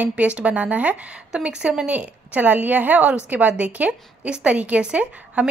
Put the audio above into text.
Paste बनाना है। तो mixer मैंने चला लिया है और उसके बाद देखिए इस तरीके से हमें।